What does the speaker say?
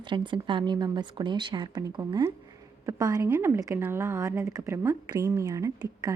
Friends and family members கூடயும் share பண்ணிக்கோங்க. இப்போ பாருங்கள், நம்மளுக்கு நல்லா ஆறுனதுக்கப்புறமா க்ரீமியான திக்கான.